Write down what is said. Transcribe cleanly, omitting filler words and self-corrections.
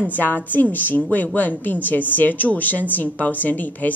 家进行慰问，并且协助申请保险理赔。